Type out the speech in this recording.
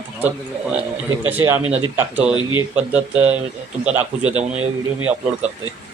फक्त हे कसे आम्ही नदीत टाकतो ही एक पद्धत तुमका दाखवची होती, म्हणून हे व्हिडिओ मी अपलोड करतोय.